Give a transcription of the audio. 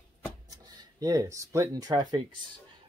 Yeah, splitting traffic's.